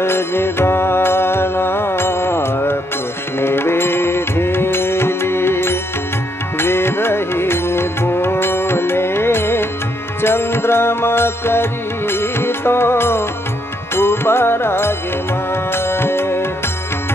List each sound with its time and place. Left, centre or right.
0.0 s music: left